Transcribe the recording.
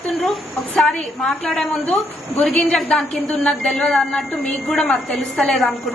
ఒకసారి మాట్లాడే ముందు గురిగింజకు దాని కింద ఉన్నది తెలియదు అన్నట్టు మీకు కూడా మరి తెలుస్తలేదు అనుకుంటున్నాను.